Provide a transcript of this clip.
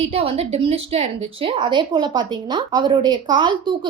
வந்து டிமினிஷ்டாக இருந்துச்சு. அதே போல் பார்த்தீங்கன்னா அவருடைய கால் தூக்கு.